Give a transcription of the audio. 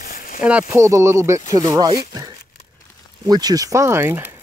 And I pulled a little bit to the right, which is fine.